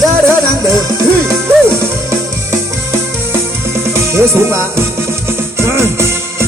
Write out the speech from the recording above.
เด้อเด้อนางเด้อเฮ้ยฮู้ เฮ้สูงละ